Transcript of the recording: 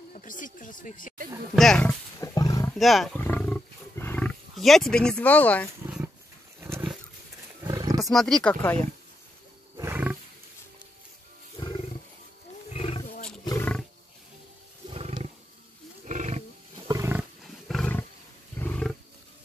Попросить, пожалуйста, своих всех. Да. Да. Я тебя не звала. Ты посмотри, какая.